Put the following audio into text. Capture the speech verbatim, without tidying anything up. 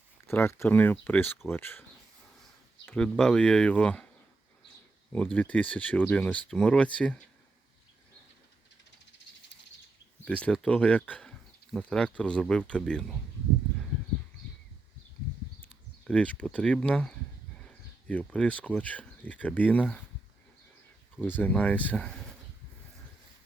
Тракторний оприскувач. Придбав я його у дві тисячі одинадцятому році, після того, як на трактор зробив кабіну. Річ потрібна, і оприскувач, і кабіна, коли займаєшся.